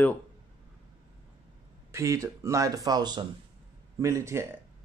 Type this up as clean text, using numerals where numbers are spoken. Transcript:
P9000 Military。